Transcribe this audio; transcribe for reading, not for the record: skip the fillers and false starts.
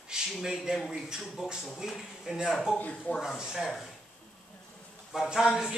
She made them read 2 books a week and then a book report on Saturday. By the time this